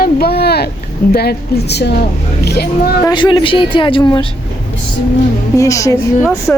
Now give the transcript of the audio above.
Bak dertli çal. Kemal. Ben şöyle bir şeye ihtiyacım var. Yeşil. Nasıl?